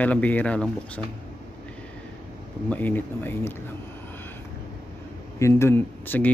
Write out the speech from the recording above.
Kaya lang bihira lang buksan. Pag mainit na mainit lang. Yun dun sa.